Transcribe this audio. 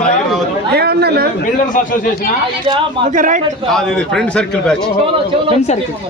ఏమన్నా? Builders association. Okay, right. ఇది friend circle batch. Friend circle.